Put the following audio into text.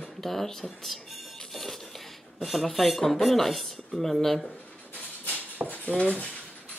Där, så att men själva färgkombon är nice. Men.